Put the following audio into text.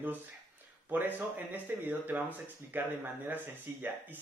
Industria. Por eso, en este video te vamos a explicar de manera sencilla y